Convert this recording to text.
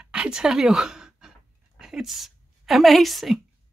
I tell you, it's amazing.